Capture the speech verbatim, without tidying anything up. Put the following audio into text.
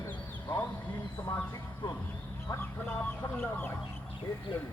พร้อมทีมสมาชิกกลุ่มพัฒนาพันนาใหม่เขตหนึ่ง